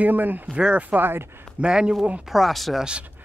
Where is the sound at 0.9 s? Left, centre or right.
Right.